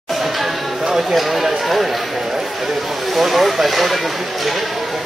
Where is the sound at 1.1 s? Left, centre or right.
Centre.